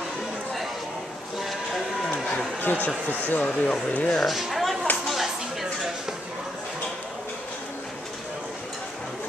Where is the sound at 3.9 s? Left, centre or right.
Left.